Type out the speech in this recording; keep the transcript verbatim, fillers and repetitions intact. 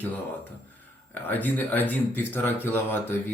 кіловата. один, один півтора кіловата.